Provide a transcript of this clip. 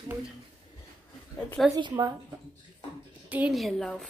Gut. Jetzt lasse ich mal den hier laufen.